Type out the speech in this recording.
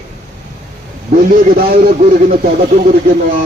വലിയ ഗതാഗതക്കുരുക്കിന് തുടക്കം കുറിക്കുന്നതാണ്.